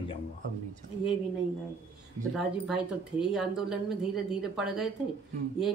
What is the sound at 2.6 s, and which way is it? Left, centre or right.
Speech, centre.